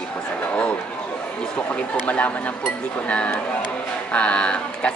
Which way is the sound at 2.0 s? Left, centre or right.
Centre.